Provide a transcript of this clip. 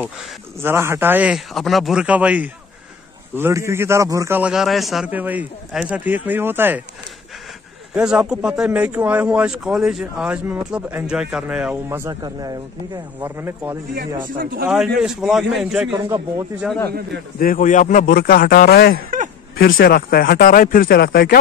जरा हटाए अपना बुरका भाई, लड़कियों की तरह बुरका लगा रहा है सर पे भाई, ऐसा ठीक नहीं होता है। गाइस आपको पता है मैं क्यों आया हूँ आज कॉलेज। आज मैं मतलब एंजॉय करने आया हूँ, मजा करने आया हूँ, ठीक है, वरना मैं कॉलेज नहीं आता। आज मैं इस व्लॉग में एंजॉय करूंगा बहुत ही ज्यादा। देखो ये अपना बुरका हटा रहा है, फिर से रखता है, हटा रहा है, फिर से रखता है। क्या।